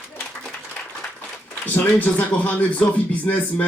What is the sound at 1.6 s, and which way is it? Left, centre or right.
Speech, left.